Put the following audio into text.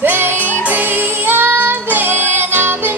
Baby, I've been.